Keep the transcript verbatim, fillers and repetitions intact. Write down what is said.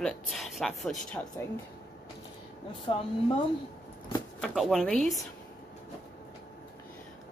It's like fudge type thing. And from Mum, I got one of these.